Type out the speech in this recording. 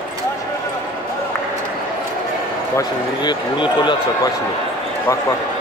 Bak şimdi vurdu golü atacak bak şimdi. Bak bak.